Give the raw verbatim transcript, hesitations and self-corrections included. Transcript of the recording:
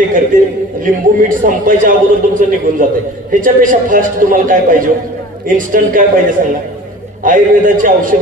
करते लिंबू मीठ संपायच्या अगोदर तुमचं निघून जाते. ह्याच्यापेक्षा फास्ट तुम्हाला काय पाहिजे? इन्स्टंट काय पाहिजे सांगा? आयुर्वेदाचे औषध.